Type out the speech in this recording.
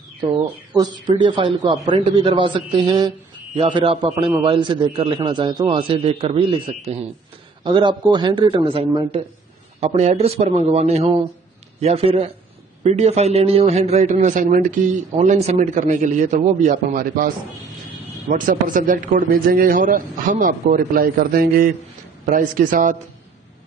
तो उस PDF file को आप प्रिंट भी करवा सकते हैं या फिर आप अपने मोबाइल से देखकर लिखना चाहें तो वहां से देखकर भी लिख सकते हैं। अगर आपको hand written assignment अपने एड्रेस पर मंगवाने हो या फिर पीडीएफ फाइल लेनी हो hand written assignment की ऑनलाइन सबमिट करने के लिए, तो वो भी आप हमारे पास व्हाट्सएप पर सब्जेक्ट कोड भेजेंगे और हम आपको रिप्लाई कर देंगे प्राइस के साथ।